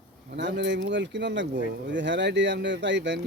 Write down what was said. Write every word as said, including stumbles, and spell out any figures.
মানে আপনার এই মোবাইল কিনন লাগবো, ওই যে হেরাইডি আপনি পাইবেন।